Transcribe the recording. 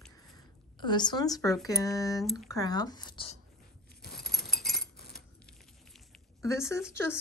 This one's broken, craft. This is just